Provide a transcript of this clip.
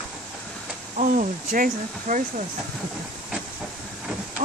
Oh, Jesus, that's priceless.